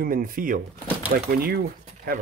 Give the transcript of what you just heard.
Human feel. Like when you have